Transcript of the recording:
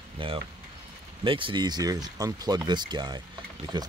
Now, makes it easier is unplug this guy, because